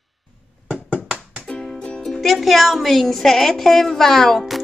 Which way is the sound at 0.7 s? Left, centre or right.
Right.